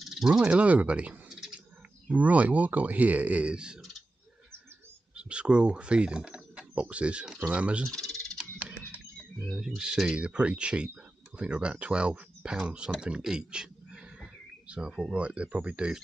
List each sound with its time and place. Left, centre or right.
0.0 s cricket: centre
0.3 s speech: right
1.3 s bird: centre
2.0 s speech: right
5.1 s speech: right
7.8 s speech: centre
8.4 s a sound: right
9.8 s speech: centre
13.2 s a sound: centre
15.0 s speech: right